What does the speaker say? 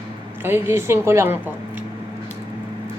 Kagigising ko lang po.